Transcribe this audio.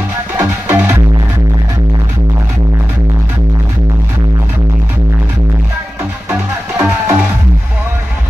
(no speech)